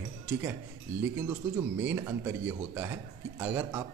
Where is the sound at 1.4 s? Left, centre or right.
Centre.